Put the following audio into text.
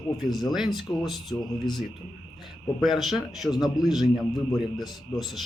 Офіс Зеленського з цього візиту? По-перше, що з наближенням виборів до